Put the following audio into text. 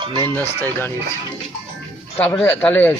Main রাস্তায় দাঁড়িয়েছে। তারপরে তাহলে।